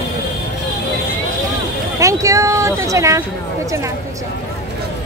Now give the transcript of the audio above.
Thank you. ཐུགས་རྗེ་གནང་། ཐུགས་རྗེ་གནང་། ཐུགས་རྗེ་གནང་།